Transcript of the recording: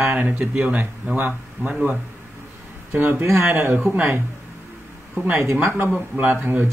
Này nó triệt tiêu này, đúng không? Mất luôn. Trường hợp thứ hai là ở khúc này. Khúc này thì max nó là thằng ở.